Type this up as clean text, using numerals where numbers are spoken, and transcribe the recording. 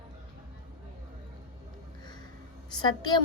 சத்திய.